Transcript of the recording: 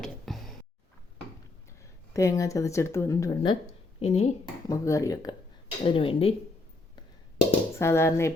തേങ്ങ ചതച്ചെടുത്ത് വന്നിട്ടുണ്ട്. ഇനി നമുക്ക് കറി വെക്കാം. അതിനുവേണ്ടി സാധാരണ.